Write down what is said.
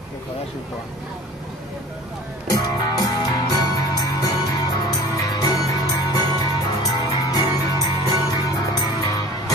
有可能收大。